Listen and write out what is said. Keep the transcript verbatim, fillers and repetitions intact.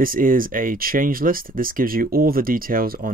This is a change list. This gives you all the details on